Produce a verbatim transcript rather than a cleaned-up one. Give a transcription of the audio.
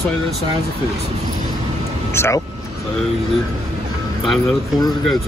Say that sign's offensive. So? So you need to find another corner to go to.